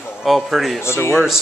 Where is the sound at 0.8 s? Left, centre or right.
Left.